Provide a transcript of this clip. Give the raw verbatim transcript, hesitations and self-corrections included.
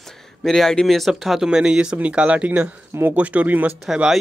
मेरे आईडी में ये सब था तो मैंने ये सब निकाला, ठीक ना। मोको स्टोर भी मस्त है भाई।